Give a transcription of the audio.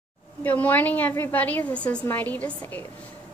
Good morning, everybody. This is Mighty to Save.